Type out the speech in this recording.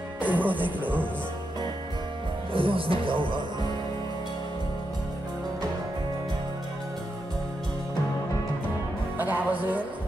Before they close the door. But I was in.